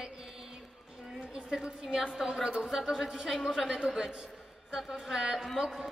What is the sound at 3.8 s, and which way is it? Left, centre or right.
Speech, right.